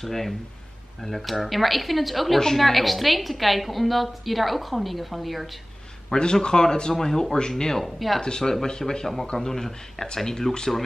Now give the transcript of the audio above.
Extreem. En lekker. Ja, maar ik vind het dus ook leuk om naar Origineel. Extreem te kijken, omdat je daar ook gewoon dingen van leert. Maar het is ook gewoon, het is allemaal heel origineel. Het is wat je allemaal kan doen. En zo. Ja, het zijn niet looks.